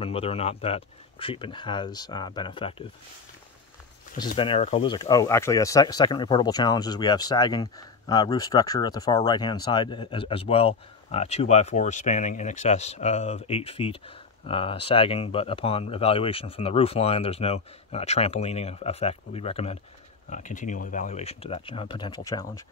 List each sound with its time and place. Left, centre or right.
0.0 s speech: left
4.4 s speech: left